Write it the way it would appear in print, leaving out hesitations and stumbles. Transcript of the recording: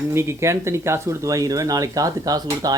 இன்றைக்கி கேன் தண்ணி காசு கொடுத்து வாங்கிடுவேன், நாளைக்கு காற்று காசு கொடுத்து.